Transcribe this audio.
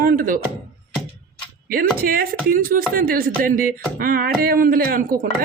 బాగుంటుందో. ఏదైనా చేసి తిని చూస్తే తెలుసుద్దండి. ఆడే ఉందిలే అనుకోకుండా.